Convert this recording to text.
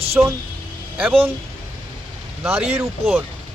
এবং নারীর উপর।